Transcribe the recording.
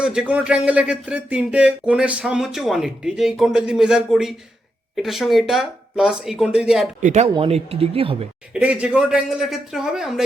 যে কোনো ট্রায়াঙ্গেলের ক্ষেত্রে তিনটে কোণের সাম হচ্ছে 180। যে এই কোণটা যদি মেজার করি, এটার সঙ্গে এটা প্লাস এই কোণটা যদি অ্যাড, এটা 180 ডিগ্রি হবে। এটাকে যে কোনো ট্রায়াঙ্গেলের ক্ষেত্রে হবে। আমরা।